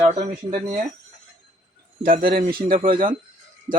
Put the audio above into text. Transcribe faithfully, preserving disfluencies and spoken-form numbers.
Router মেশিনটা নিয়ে। যাদের এই মেশিনটা প্রয়োজন।